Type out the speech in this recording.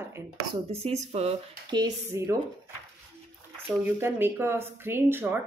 So this is for case 0. So you can make a screenshot.